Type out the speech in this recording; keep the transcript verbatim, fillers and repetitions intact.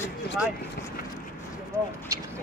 Too high.